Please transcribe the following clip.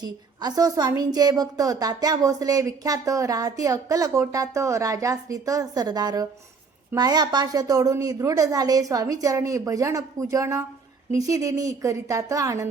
असो स्वामींचे भक्त तात्या भोसले विख्यात, राहती अक्कलकोटात राजाश्रित सरदार. मायापाश तोडूनी दृढ झाले स्वामीचरणी, भजन पूजन निशिदिनी करितात आनंद.